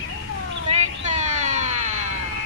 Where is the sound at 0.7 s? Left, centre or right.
Centre.